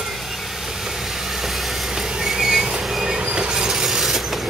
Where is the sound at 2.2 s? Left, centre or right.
Centre.